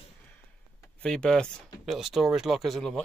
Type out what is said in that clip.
V-berth, little storage lockers in the